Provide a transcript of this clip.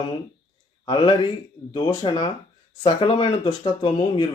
అల్లరి, దూషణ, సకలమైన దుష్టత్వము మీరు.